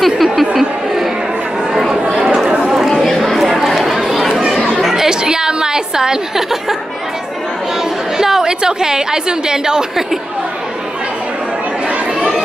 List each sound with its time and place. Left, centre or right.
0.0 s a sound: centre
0.6 s chatter: centre
2.1 s chatter: centre
3.2 s chatter: centre
4.3 s chatter: centre
4.8 s a sound: centre
8.2 s a woman's voice: centre